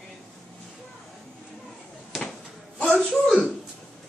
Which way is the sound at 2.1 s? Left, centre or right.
Centre.